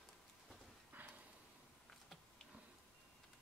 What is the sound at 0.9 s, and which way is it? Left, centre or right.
Horse, right.